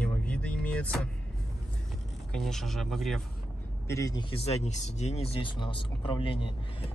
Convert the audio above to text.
Вида имеется. Конечно же, обогрев передних и задних сидений. Здесь у нас управление.